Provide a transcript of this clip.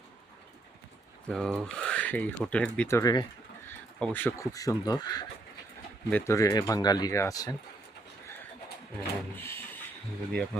তো এই হোটেলের ভিতরে অবশ্য খুব সুন্দর, ভেতরে বাঙালিরা আছেন। যদি আপনার।